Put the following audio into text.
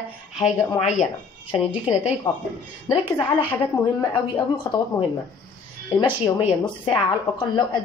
حاجة معينة عشان يديكي نتائج أفضل. نركز على حاجات مهمة قوي قوي وخطوات مهمة. المشي يوميا نص ساعة على الأقل لو.